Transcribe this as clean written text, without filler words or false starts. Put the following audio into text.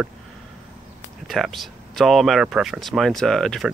It taps. It's all a matter of preference. Mine's a different